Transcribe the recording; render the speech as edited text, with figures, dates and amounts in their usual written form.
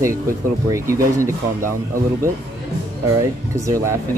Take a quick little break. You guys need to calm down a little bit, all right? Because they're laughing.